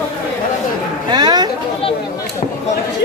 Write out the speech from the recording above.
হ্যাঁ।